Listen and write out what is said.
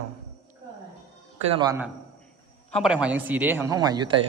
เครื่องอะไร เครื่องน้ำร้อนนั่น ห้องบ่ได้หอยยังสีเด้ ของห้องหอยอยู่แต่